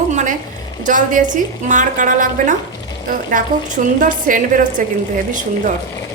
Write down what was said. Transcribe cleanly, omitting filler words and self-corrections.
মানে জল দিয়েছি, মার কাড়া লাগবে না। তো দেখো সুন্দর সেন্ট বেরোচ্ছে কিন্তু, হেভি সুন্দর।